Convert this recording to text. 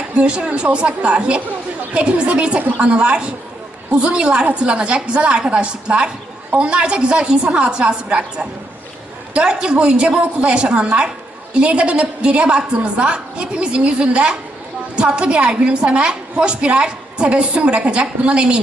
Görüşememiş olsak dahi hepimize bir takım anılar, uzun yıllar hatırlanacak güzel arkadaşlıklar, onlarca güzel insan hatırası bıraktı. 4 yıl boyunca bu okulda yaşananlar, ileride dönüp geriye baktığımızda hepimizin yüzünde tatlı birer gülümseme, hoş birer tebessüm bırakacak. Bundan eminim.